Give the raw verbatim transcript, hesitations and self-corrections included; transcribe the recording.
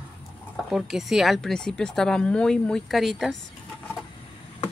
Porque sí, al principio estaba muy, muy caritas.